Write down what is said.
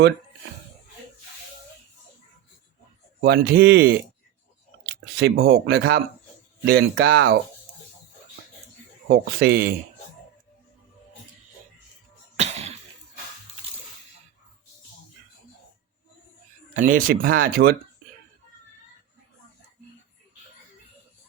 ด วันที่ 16 นะครับ เดือน 9 64 อันนี้ 15 ชุด